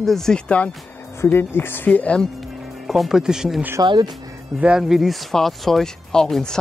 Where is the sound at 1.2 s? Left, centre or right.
Left.